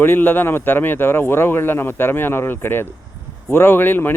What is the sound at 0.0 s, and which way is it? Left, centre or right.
A man's voice, left.